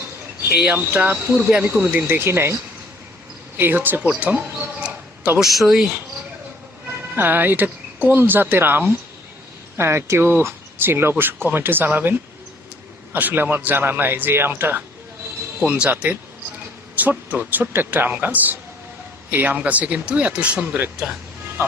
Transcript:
এই আমটা পূর্বে আমি কোনোদিন দেখি নাই, এই হচ্ছে প্রথম। তো অবশ্যই এটা কোন জাতের আম কেউ চিনলে অবশ্যই কমেন্টে জানাবেন। আসলে আমার জানা নাই যে এই আমটা কোন জাতের। ছোট্ট ছোট্ট একটা আম গাছ, এই আম গাছে কিন্তু এত সুন্দর একটা আম।